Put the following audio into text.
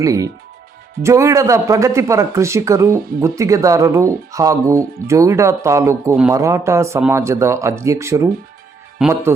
ಜೋಯಿಡಾದ ಪ್ರಗತಿಪರ ಕೃಷಿಕರು, ಗುತ್ತಿಗೆದಾರರು ಹಾಗೂ ಜೋಯಿಡಾ ತಾಲೂಕು ಮರಾಠ ಸಮಾಜದ ಅಧ್ಯಕ್ಷರು ಮತ್ತು